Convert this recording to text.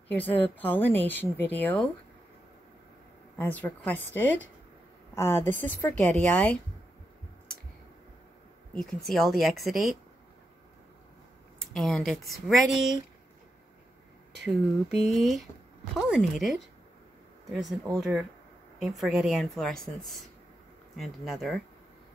Here's a pollination video as requested. This is Forgetii. You can see all the exudate. And it's ready to be pollinated. There's an older Forgetii inflorescence and another.